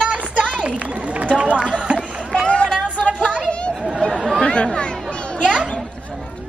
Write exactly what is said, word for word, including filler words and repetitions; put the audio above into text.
Nice day. Dollar. Anyone else want to play? Yeah?